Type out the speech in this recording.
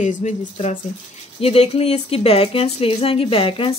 में जिस तरह से ये देख लें, ये इसकी back and sleeves आएंगी, बैक एंड।